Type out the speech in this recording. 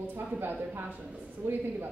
Talk about their passions. So what do you think about